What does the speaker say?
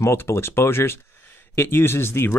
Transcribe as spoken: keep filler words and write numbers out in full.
Multiple exposures. It uses the